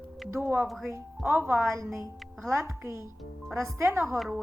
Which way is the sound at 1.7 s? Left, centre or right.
Right.